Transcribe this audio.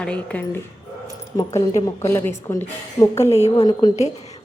పడేయకండి. మొక్కలుంటే మొక్కల్లో వేసుకోండి. మొక్కలు లేవు అనుకుంటే.